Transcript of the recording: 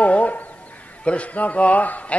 कृष्ण का।